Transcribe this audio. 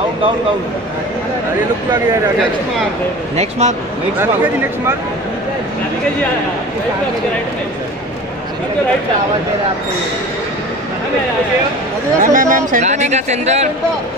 Down down down. अरे लोग आ गया। Next mark. Next mark. Radhika ji next mark. Radhika ji right में। Ma'am ma'am Radhika centre.